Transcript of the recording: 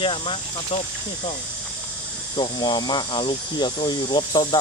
អាម៉ាអត់តបនេះផង ចុះមកអាម៉ាអាលោកជាស្អុយរត់ទៅ។